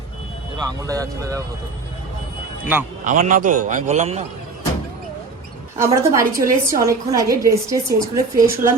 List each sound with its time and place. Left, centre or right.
0.6 s a woman's voice: centre
3.0 s a man's voice: right
5.8 s a woman's voice: centre